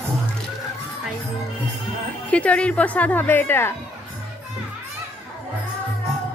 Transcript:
খিচুড়ির প্রসাদ হবে এটা।